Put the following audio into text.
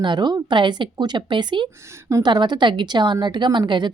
Price ఎక్కువ చెప్పేసి తర్వాత తగ్గించామన్నట్టుగా మనకైతే.